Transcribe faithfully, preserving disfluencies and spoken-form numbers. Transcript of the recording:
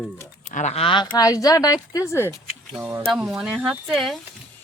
আর আকাশ যা ডাকতেছে তা মনে হচ্ছে।